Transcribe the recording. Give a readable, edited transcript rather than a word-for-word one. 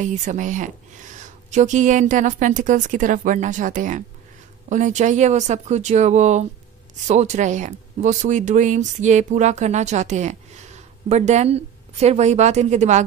सही समय है, क्योंकि ये इन 10 ऑफ पेंटिकल्स की तरफ बढ़ना चाहते हैं। उन्हें चाहिए वो सब कुछ जो वो सोच रहे हैं, वो स्वीट ड्रीम्स ये पूरा करना चाहते हैं। बट then फिर वही बात इनके दिमाग।